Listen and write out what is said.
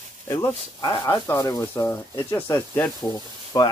It looks, I thought it was, it just says Deadpool, but